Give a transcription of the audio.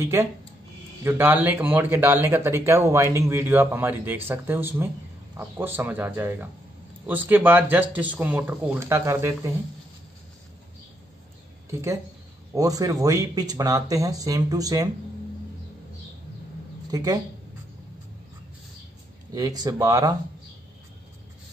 ठीक है। जो डालने का मोड़ के डालने का तरीका है वो वाइंडिंग वीडियो आप हमारी देख सकते हैं, उसमें आपको समझ आ जाएगा। उसके बाद जस्ट इसको मोटर को उल्टा कर देते हैं, ठीक है, और फिर वही पिच बनाते हैं same to same, ठीक है, 1 से 12।